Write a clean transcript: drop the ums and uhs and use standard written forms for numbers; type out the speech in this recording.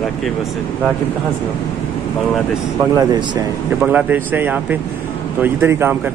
राकिब हुसैन। राकिब कहाँ से हो? बांग्लादेश। बांग्लादेश से हैं। ये बांग्लादेश से हैं यहाँ पे, तो इधर ही काम करते।